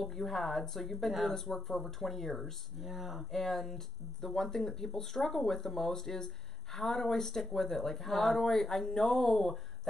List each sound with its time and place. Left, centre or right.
0.0 s speech: centre